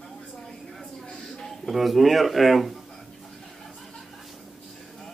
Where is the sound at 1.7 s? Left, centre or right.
Centre.